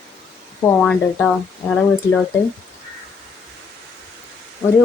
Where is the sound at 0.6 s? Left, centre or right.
Centre.